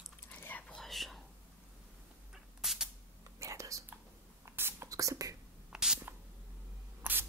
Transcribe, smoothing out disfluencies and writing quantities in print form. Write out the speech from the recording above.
Allez, approchons. Mais la dose. Parce que ça pue.